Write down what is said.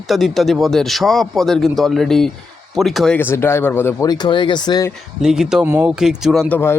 ইত্যাদি ইত্যাদি পদের সব পদের কিন্তু অলরেডি পরীক্ষা হয়ে গেছে। ড্রাইভার পদে পরীক্ষা হয়ে গেছে, লিখিত, মৌখিক, চূড়ান্তভাবে।